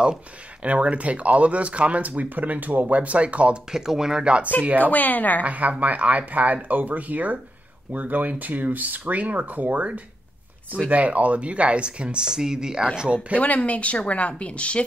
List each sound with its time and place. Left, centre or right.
0.6 s speech: right
3.7 s speech: centre
4.2 s speech: right
4.9 s a woman's voice: left
5.4 s speech: right
10.9 s speech: right
12.3 s speech: centre
13.3 s speech: right
13.7 s a woman's voice: left